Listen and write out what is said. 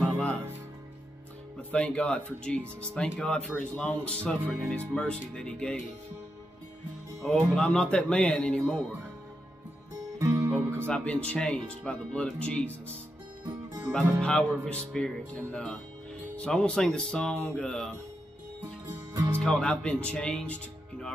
My life. But thank God for Jesus. Thank God for his long suffering and his mercy that he gave. Oh, but I'm not that man anymore. Oh, because I've been changed by the blood of Jesus and by the power of his Spirit. And so I want to sing this song. It's called I've Been Changed. You know, I